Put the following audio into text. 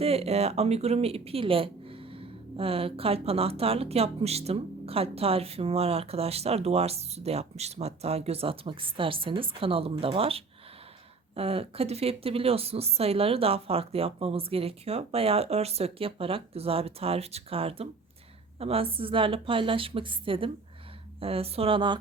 Amigurumi ipiyle kalp anahtarlık yapmıştım. Kalp tarifim var arkadaşlar. Duvar süsü de yapmıştım hatta, göz atmak isterseniz kanalımda var. Kadife ipte biliyorsunuz sayıları daha farklı yapmamız gerekiyor. Bayağı örsök yaparak güzel bir tarif çıkardım. Hemen sizlerle paylaşmak istedim. Soran